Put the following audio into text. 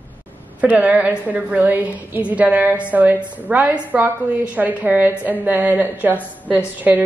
For dinner, I just made a really easy dinner. So it's rice, broccoli, shredded carrots, and then just this Trader